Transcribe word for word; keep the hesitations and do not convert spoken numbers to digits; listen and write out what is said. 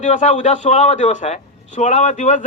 दिवस आहे, उद्या सोळावा दिवस आहे. सोळावा दिवस.